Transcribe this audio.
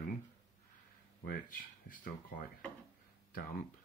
Which is still quite damp.